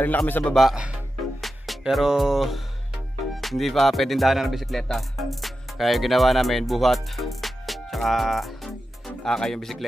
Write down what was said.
Galing na kami sa baba. Pero hindi pa pwedeng daanan ng bisikleta. Kaya yung ginawa namin, buhat tsaka akay yung bisikleta.